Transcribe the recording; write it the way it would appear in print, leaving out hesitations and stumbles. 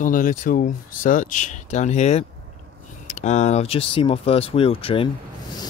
On a little search down here, and I've just seen my first wheel trim.